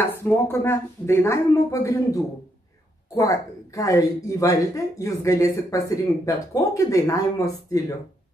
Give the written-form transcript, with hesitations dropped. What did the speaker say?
Mes mokome dainavimo pagrindų. Ką įvaldę, jūs galėsit pasirinkti bet kokį dainavimo stilių.